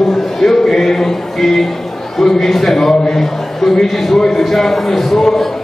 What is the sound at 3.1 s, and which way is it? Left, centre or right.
A man's voice, centre.